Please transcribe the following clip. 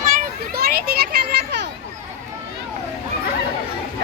দড়ির দিকে খেয়াল রাখো।